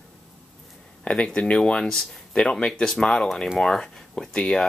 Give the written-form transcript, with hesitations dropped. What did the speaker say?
I think the new ones, they don't make this model anymore with the